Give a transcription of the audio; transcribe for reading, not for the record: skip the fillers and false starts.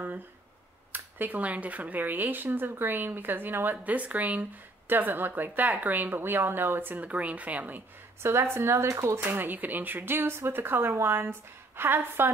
They can learn different variations of green because you know what? This green doesn't look like that green, but we all know it's in the green family. So that's another cool thing that you could introduce with the Colour Wands. Have fun.